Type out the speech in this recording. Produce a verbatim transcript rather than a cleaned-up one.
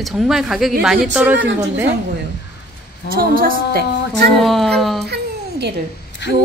정말 가격이 많이 떨어진 건데. 산 거예요. 처음 샀을 때. 한, 한, 한 개를.